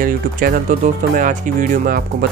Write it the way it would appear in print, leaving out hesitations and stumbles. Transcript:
YouTube channel. तो दोस्तों मैं आज की वीडियो में आपको